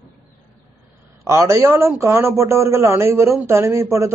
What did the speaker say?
அடையாளம் காணப்பட்டவர்கள் அனைவரும் தனிமைப்படுத்த.